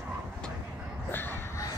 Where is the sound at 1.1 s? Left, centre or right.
Left.